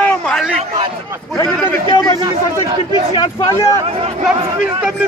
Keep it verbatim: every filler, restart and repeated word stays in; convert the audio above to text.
Έχετε δικαίωμα, επειδή σας έχει χτυπήσει η ασφάλεια, να ψηφίσετε.